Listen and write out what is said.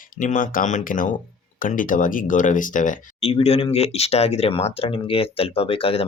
ನಿಮ್ಮ ಕಾಮೆಂಟ್ಗೆ ನಾವು ಖಂಡಿತವಾಗಿ ಗೌರವಿಸ್ತೇವೆ. ಈ ವಿಡಿಯೋ ನಿಮಗೆ ಇಷ್ಟ ಆಗಿದ್ರೆ ಮಾತ್ರ ನಿಮಗೆ ತಲುಪಬೇಕಾದ.